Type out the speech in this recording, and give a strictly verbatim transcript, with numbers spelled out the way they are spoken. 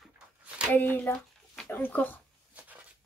Elle est là. Encore.